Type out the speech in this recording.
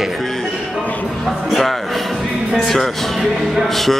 4, 5, 6, 7.